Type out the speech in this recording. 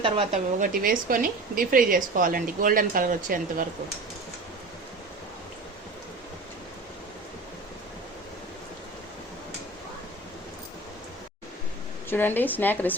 తర్వాత ఒకటి వేసుకొని డీప్ ఫ్రై చేసుకోవాలండి, గోల్డెన్ కలర్ వచ్చేంత వరకు. చూడండి, స్నాక్ రెసిపీ.